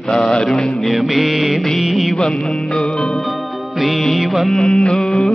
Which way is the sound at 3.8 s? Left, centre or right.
Centre.